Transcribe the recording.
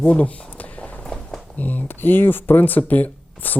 Воду. І, в принципі, в